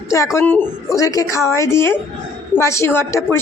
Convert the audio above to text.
তো এখন ওদেরকে খাওয়াই দিয়ে বাসি ঘরটা।